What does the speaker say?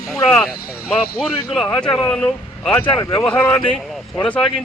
కూడా మా పూర్వీకుల ఆచారాలను, ఆచార వ్యవహారాన్ని కొనసాగించి.